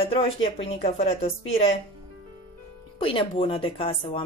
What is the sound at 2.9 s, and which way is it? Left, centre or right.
Speech, left.